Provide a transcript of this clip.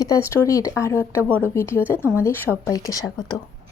গীতা স্টোরির আরও একটা বড় ভিডিওতে তোমাদের সবাইকে স্বাগত।